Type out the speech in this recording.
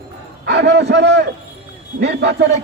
18 সালে নির্বাচনে।